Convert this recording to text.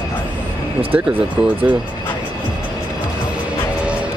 The stickers are cool too.